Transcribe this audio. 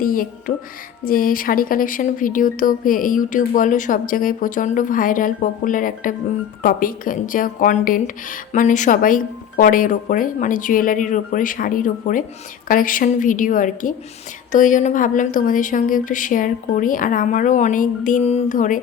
দিই একটু যে শাড়ি কালেকশান ভিডিও তো ইউটিউব বলো সব জায়গায় প্রচণ্ড ভাইরাল পপুলার একটা টপিক, যা কন্টেন্ট মানে সবাই করে এর ওপরে, মানে জুয়েলারির ওপরে, শাড়ির ওপরে কালেকশান ভিডিও আর কি। তো এই জন্য ভাবলাম তোমাদের সঙ্গে একটু শেয়ার করি। আর আমারও অনেক দিন ধরে।